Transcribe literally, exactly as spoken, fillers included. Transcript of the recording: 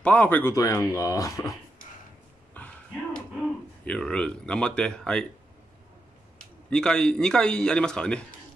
パーフェクトやんか。You lose. 頑張って。はい。にかい、にかいやりますからね。